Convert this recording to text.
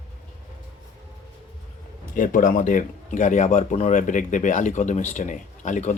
এরপর আমাদের গাড়ি আবার পুনরায় ব্রেক দেবে আলীকদম স্ট্যান্ডে। আলীকদম।